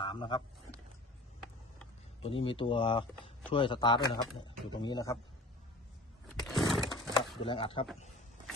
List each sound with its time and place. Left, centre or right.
0.0 s speech: centre
2.2 s speech: centre
6.2 s a sound: centre
7.4 s speech: centre